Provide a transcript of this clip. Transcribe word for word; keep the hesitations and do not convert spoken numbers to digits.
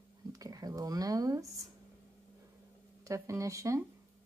Let's get her little nose definition.